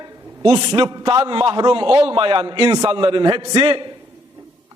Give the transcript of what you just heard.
Usluptan mahrum olmayan insanların hepsi.